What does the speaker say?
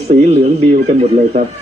สีเหลืองเดียวกันหมดเลยครับ